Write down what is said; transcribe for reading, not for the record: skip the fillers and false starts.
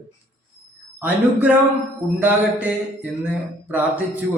അനുഗ്രഹം ഉണ്ടാകട്ടെ എന്ന് പ്രാർത്ഥിച്ചു.